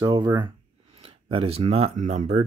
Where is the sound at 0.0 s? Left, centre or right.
Centre.